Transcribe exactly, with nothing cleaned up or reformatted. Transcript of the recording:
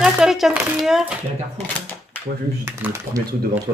Chantia. Tu es à Carrefour, ça? Ouais, je le premier truc devant toi.